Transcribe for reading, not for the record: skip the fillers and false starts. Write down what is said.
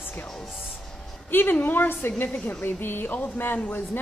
Skills. Even more significantly, the old man was